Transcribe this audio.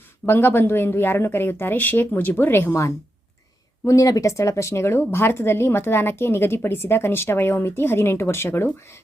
ಬಂಗಬಂಧು ಎಂದು ಯಾರನ್ನು ಕರೆಯುತ್ತಾರೆ? ಶೇಖ್ ಮುಜಿಬುರ್ ರೆಹಮಾನ್. ಮುಂದಿನ ಬಿಟ್ಟಸ್ಥಳ ಪ್ರಶ್ನೆಗಳು. ಭಾರತದಲ್ಲಿ ಮತದಾನಕ್ಕೆ ನಿಗದಿಪಡಿಸಿದ ಕನಿಷ್ಠ ವಯೋಮಿತಿ 18 ವರ್ಷಗಳು.